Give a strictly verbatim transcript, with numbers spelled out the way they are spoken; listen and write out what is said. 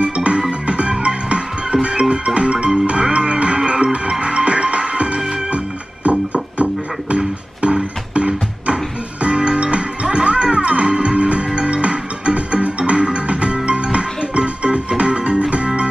(no speech)